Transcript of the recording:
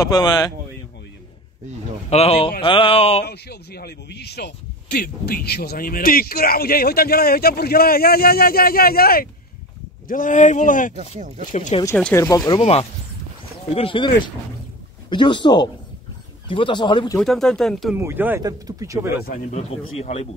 Pojďme. Hele ho, hele ho. Další obří halibu, vidíš to? Ty pičo, za ním je Ty krávo, dělej, hoď tam, dělej, hoď tam, furt dělej, dělej, dělej, dělej, dělej, dělej. Dělej, vole. Počkej, počkej, počkej, počkej, Robo má. Vydrž, vydrž. Viděl jsi to? Ty vole, ta jsou halibutě, hoď tam ten můj, dělej, ten tu pičovinu. Za ním byl obří halibut.